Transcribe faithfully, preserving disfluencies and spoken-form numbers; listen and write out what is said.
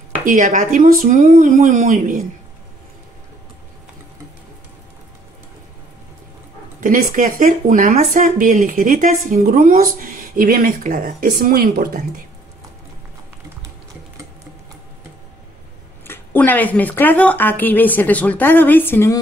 Y ya batimos muy, muy, muy bien. Tenéis que hacer una masa bien ligerita, sin grumos y bien mezclada. Es muy importante. Una vez mezclado, aquí veis el resultado, veis, sin ningún